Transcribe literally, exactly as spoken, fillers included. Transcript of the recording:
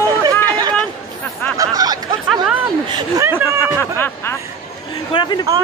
Hi everyone. I'm on. Hello. We're having a